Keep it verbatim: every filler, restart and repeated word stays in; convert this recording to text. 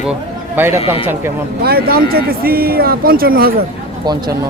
ভাই, এটার দাম চান কেমন? ভাই, দাম চাইতেছি পঞ্চান্ন হাজার। পঞ্চান্ন।